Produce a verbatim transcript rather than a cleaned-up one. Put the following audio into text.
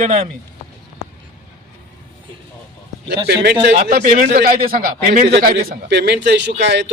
नाही आम्ही. पेमेंटचा आता पेमेंटचं काय ते सांगा, पेमेंटचं काय ते सांगा. पेमेंटचा इश्यू काय आहे?